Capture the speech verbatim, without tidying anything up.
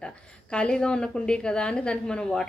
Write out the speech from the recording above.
ఖాళీగా ఉన్న కుండీ కదా అని దానికి మనం వాటర్.